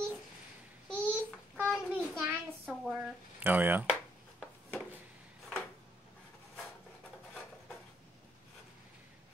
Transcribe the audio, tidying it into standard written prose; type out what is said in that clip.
He's gonna be dinosaur. Oh, yeah?